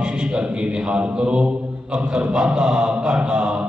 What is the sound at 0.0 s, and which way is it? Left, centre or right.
Mantra, right.